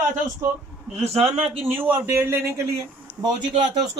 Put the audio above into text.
House को रोज़ाना की न्यू अपडेट लेने के लिए बाबूजी क्लाथ हाउस को।